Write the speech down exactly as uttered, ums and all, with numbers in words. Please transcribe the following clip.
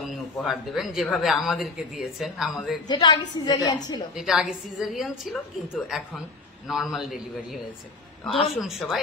উনি উপহার দেবেন, যেভাবে আমাদেরকে দিয়েছেন। আমাদের যেটা আগে সিজারিয়ান ছিল, যেটা আগে সিজারিয়ান ছিল, কিন্তু এখন নর্মাল ডেলিভারি হয়েছে। তো আসুন সবাই।